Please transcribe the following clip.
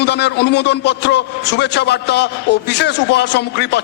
অনুদানের অনুমোদনপত্র, শুভেচ্ছা বার্তা ও বিশেষ উপহার সামগ্রী।